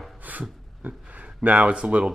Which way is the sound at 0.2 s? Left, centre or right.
Right.